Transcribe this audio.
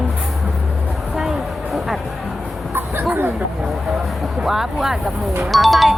ไส้ปูอัด กุ้ง ปูอัดกับหมูนะคะไส้